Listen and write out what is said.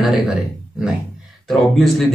आहे का रे? नाही. तर ऑब्विसली.